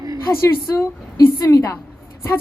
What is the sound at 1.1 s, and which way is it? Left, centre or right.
Speech, left.